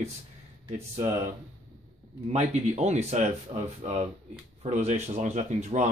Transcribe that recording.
It's might be the only site of fertilization as long as nothing's wrong.